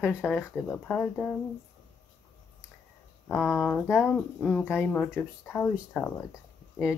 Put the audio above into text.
ფერს არ ეხდება ფარდა და გაიმარჯვებს თავისთავად.